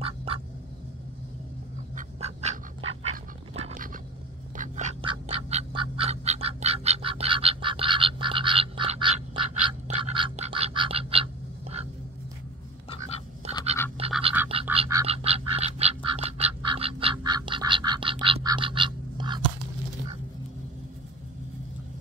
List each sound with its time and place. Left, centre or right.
0.0 s duck: right
2.0 s duck: right
3.5 s a sound: right
4.6 s duck: right
13.4 s a sound: right
14.5 s duck: right